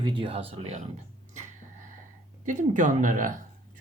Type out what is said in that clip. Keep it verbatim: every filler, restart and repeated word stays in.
Video hazırlayalım. Dedim ki onlara.